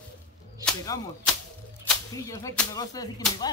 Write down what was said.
Pegamos. Sí, yo sé que me va a decir que me va.